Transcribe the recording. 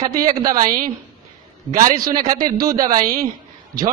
खातिर एक दवाई, गाड़ी सुने खातिर दू दवाई।